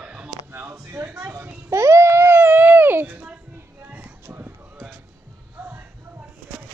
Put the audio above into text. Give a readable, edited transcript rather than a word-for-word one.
I'm off now. See you next time. Hey! Nice to meet you guys.